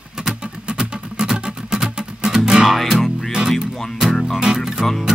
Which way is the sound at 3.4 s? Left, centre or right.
Centre.